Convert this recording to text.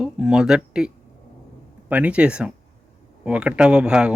మొదటి పని చేసాం. ఒకటవ భాగం.